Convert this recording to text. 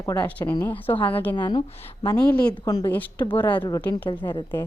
ಕೂಡ ಅಷ್ಟೇ. ಸೊ ಹಾಗಾಗಿ ನಾನು ಮನೆಯಲ್ಲಿ ಇದ್ಕೊಂಡು ಎಷ್ಟು ಬೋರಾದರೂ ರೊಟೀನ್ ಕೆಲಸ ಇರುತ್ತೆ.